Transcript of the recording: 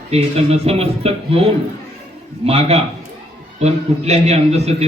ते इथं नतमस्तक होऊन मागा, पण कुठल्याही अंधश्रद्धे.